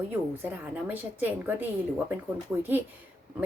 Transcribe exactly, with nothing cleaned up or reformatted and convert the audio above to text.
อยู่สถานะไม่ชัดเจนก็ดี หรือว่าเป็นคนคุยที่